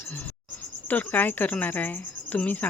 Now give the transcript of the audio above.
तर काय करणार आहे तुम्ही सांगा.